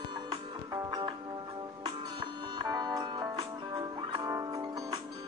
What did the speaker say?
(no speech)